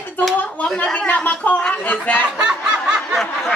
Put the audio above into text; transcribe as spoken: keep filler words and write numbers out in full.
The door. Well, I'm not getting out my car. Exactly.